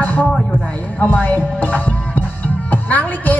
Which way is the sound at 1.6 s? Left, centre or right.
Left.